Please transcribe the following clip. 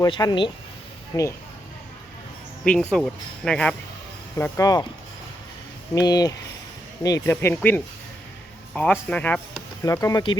วอร์ชันนี้ นี่ wingsuit นะครับ แล้วก็ มี นี่ The Penguin ออสนะครับ แล้วก็เมื่อกี้